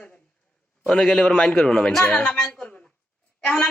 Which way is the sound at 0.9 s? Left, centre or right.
Centre.